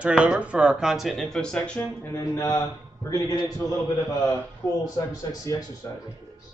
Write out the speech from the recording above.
Turn it over for our content and info section, and then we're going to get into a little bit of a cool CyberSecC exercise after this.